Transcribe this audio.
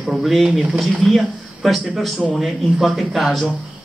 Problemi e così via, queste persone in qualche caso